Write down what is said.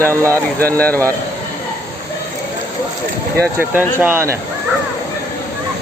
Yanlar, yüzenler var. Gerçekten şahane.